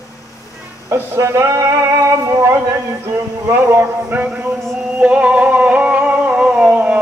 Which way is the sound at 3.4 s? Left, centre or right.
Right.